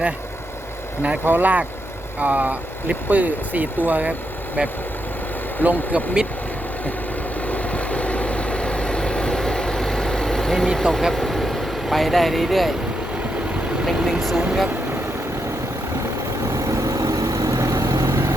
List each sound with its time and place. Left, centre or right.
1.0 s speech: centre
5.9 s speech: centre
7.4 s vehicle: centre
10.8 s speech: centre
13.8 s speech: centre
16.5 s vehicle: right